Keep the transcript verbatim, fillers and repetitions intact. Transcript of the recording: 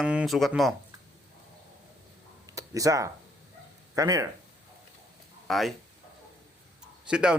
Ang sugat mo. Isa. Come here. Ay. Sit down.